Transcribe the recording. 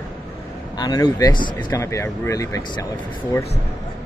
And I know this is going to be a really big seller for Forth.